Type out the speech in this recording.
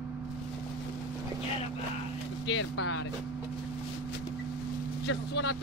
Forget about it. Forget about it. Just what I